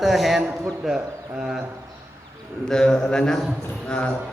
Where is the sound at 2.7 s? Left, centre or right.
Centre.